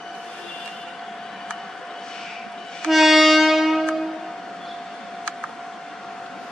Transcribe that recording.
(no speech)